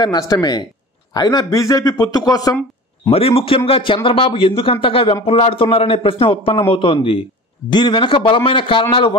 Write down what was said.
నష్టమే. అయినా బీజేపీ పొత్తు కోసం మరీ ముఖ్యంగా చంద్రబాబు ఎందుకంతగా వెంపర్లాడుతున్నారనే ప్రశ్న ఉత్పన్నమవుతోంది. దీని వెనక బలమైన కారణాలు.